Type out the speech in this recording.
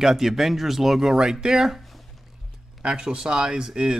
Got the Avengers logo right there. Actual size is